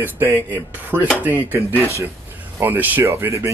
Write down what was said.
This thing in pristine condition on the shelf. It had been